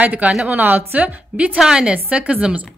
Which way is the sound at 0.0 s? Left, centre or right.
Right.